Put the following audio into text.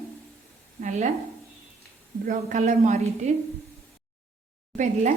நல்லா கலர் மாறிட்டு இப்போ இதில்.